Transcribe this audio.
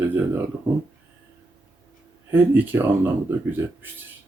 Celaluhu her iki anlamı da gözetmiştir.